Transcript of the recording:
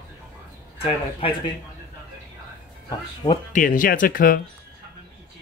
再来拍这边，好，我点一下这颗。